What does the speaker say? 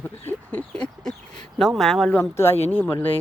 น้องหมามารวมตัวอยู่นี่หมดเลย